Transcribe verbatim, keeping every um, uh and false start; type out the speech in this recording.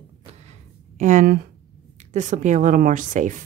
And this will be a little more safe.